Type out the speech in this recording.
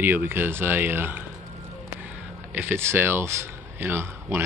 Video because if it sells, you know, I want to.